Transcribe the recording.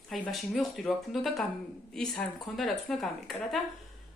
აი მაშინ მივხვდი, რომ აქ უნდა და ის არ მქონდა, რაც უნდა გამეკრა და.